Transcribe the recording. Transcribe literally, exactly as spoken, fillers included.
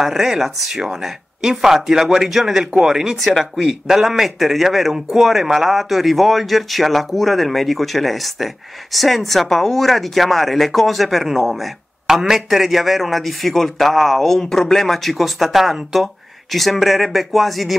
Relazione. Infatti la guarigione del cuore inizia da qui, dall'ammettere di avere un cuore malato e rivolgerci alla cura del medico celeste, senza paura di chiamare le cose per nome. Ammettere di avere una difficoltà o un problema ci costa tanto? Ci sembrerebbe quasi di